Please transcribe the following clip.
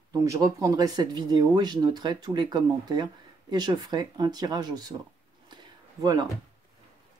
Donc je reprendrai cette vidéo et je noterai tous les commentaires et je ferai un tirage au sort. Voilà.